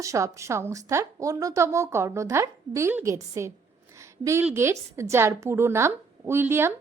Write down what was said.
Microsoft সংস্থার অন্যতম কর্ণধার বিল গেটসের। বিল গেটস, যার পুরো নাম উইলিয়াম